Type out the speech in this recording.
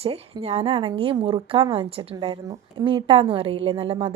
ഞാനാണെങ്കിൽ മുറുക്കാൻ വാങ്ങിച്ചിട്ടുണ്ടായിരുന്നു. മീട്ടാന്ന് പറയില്ലേ, നല്ല.